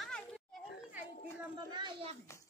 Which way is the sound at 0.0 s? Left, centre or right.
Centre.